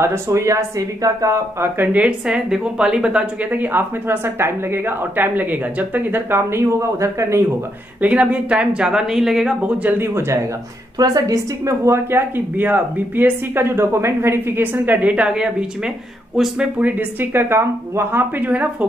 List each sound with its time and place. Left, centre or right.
0.0 s speech: right
1.8 s speech: centre; by 7.4 s right
8.0 s speech: centre
9.8 s speech: right
11.0 s speech: right; by 15.9 s centre
16.7 s speech: right
18.5 s speech: centre